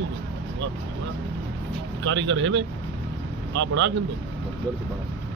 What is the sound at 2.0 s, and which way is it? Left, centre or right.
Speech, right.